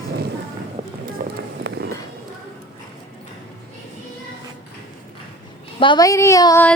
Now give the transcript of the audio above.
Bye-bye, Rion!